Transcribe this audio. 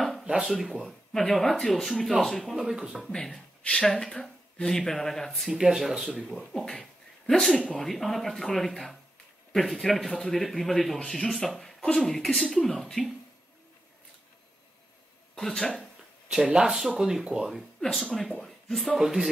L'asso di cuori. Ma andiamo avanti o subito l'asso di cuori? No, Vabbè così. Bene, scelta libera, ragazzi. Mi piace l'asso di cuori. Ok. L'asso di cuori ha una particolarità, perché chiaramente ho fatto vedere prima dei dorsi, giusto? Cosa vuol dire? Che se tu noti, cosa c'è? C'è l'asso con i cuori. L'asso con i cuori, giusto? Col disegno.